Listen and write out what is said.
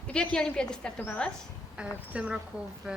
W jakiej olimpiadzie startowałaś? W tym roku w